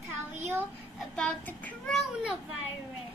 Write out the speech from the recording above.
Tell you about the coronavirus.